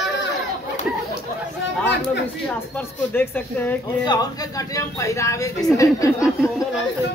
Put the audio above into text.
आप लोग इसके स्पर्श को देख सकते हैं कि उनके गटिया में पहिरावे। कितना कोमल होते।